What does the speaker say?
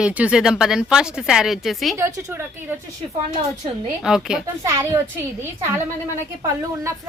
చూసేద్దాం పదండి. ఫస్ట్ శారీ వచ్చేసి ఇది వచ్చి చూడక్క, ఇది వచ్చి షిఫాన్ లో వచ్చింది. మొత్తం శారీ వచ్చి ఇది చాలా మంది మనకి పళ్ళు ఉన్న.